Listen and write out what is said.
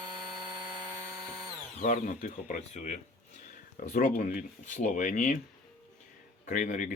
Гарно, тихо працює. Зроблений він в Словенії. Країна.